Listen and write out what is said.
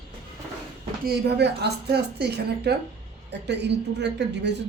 এটি এইভাবে আস্তে আস্তে এখানে একটা ইনপুটের একটা ডিভাইসের।